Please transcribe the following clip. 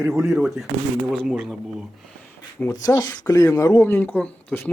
Регулировать їх невозможно було. От ця ж вклеєна ровненько, то есть.